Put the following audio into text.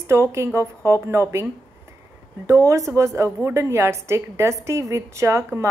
Talking of hobnobbing doors was a wooden yardstick dusty with chalk.